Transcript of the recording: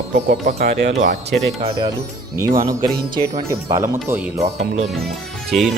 గొప్ప గొప్ప కార్యాలు, ఆశ్చర్యకార్యాలు నీవు అనుగ్రహించేటువంటి బలముతో ఈ లోకంలో మేము.